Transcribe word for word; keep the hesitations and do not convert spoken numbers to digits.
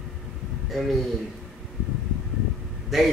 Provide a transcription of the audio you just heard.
I mean, they.